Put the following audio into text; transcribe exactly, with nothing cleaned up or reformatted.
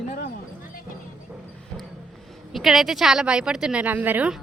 ఇక్కడైతే చాలా భయపడుతున్నారు అందరూ.